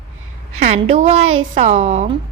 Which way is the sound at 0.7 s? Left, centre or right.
Right.